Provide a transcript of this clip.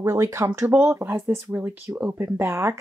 Really comfortable. It has this really cute open back.